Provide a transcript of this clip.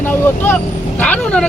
ನಾವು ಇವತ್ತು ಕಾನೂನನ್ನು.